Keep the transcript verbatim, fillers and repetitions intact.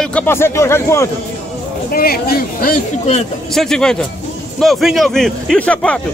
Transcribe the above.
E o capacete hoje é de quanto? Baratinho, cento e cinquenta. cento e cinquenta. Novinho, novinho. E o sapato?